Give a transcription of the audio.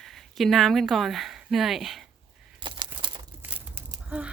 กินน้ำกันก่อน เหนื่อย